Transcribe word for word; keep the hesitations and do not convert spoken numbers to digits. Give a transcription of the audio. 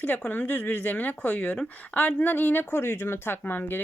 Flakonumu düz bir zemine koyuyorum. Ardından iğne koruyucumu takmam gerekiyor.